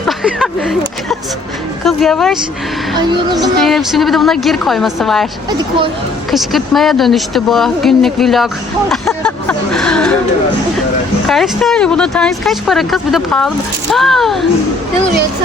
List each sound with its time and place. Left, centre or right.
0.2 s a sound: centre
1.8 s speech: centre
3.1 s speech: centre
3.6 s speech: centre
5.5 s speech: centre
6.3 s speech: centre
8.9 s a sound: centre
11.3 s speech: centre